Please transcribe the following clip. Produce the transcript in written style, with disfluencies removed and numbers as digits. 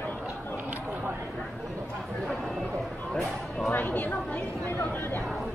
买一点肉，可以，这边肉就是两。